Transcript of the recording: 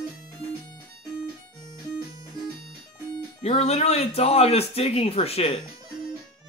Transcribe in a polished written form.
You're literally a dog that's digging for shit.